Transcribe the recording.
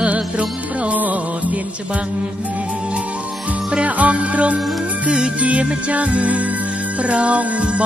ទ្រង់ប្រទានច្បាំង ព្រះអង្គទ្រង់គឺជាម្ចាំងប្រង។